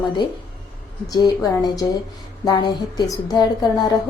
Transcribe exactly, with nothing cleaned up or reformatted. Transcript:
मध्ये जे वरण्याचे दाणे आहेत ते सुद्धा ॲड करणार आहोत.